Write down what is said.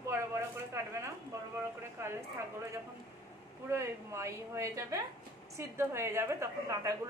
বড় বড় করে কাটবে না, বড় বড় করে কাটলে শাকগুলো যখন পুরো হয়ে যাবে, সিদ্ধ হয়ে যাবে, তখন ডাঁটাগুলো।